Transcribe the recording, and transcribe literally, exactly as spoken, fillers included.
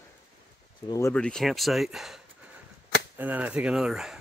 To the Liberty campsite, and then I think another